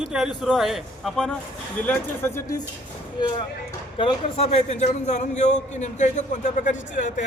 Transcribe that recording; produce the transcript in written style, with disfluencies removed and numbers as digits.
तयारी सुरू आहे. आपण जिल्ह्याचे सरचिटणीस कडलकर साहेब आहेत, त्यांच्याकडून जाणून घेऊ की नेमक्या इथे कोणत्या प्रकारची तयारी.